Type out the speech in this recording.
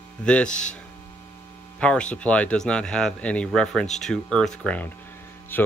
This power supply does not have any reference to earth ground. So